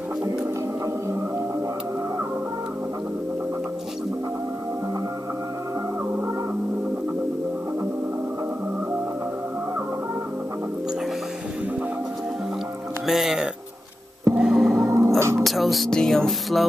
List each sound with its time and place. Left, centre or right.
13.0 s music: centre
14.3 s gong: centre
14.9 s whispering: right
15.4 s music: centre